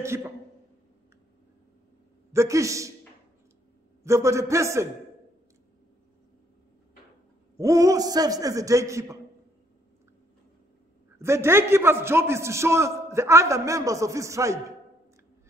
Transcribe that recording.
Keeper. The Kish, they've got a person who serves as a daykeeper. The daykeeper's job is to show the other members of his tribe.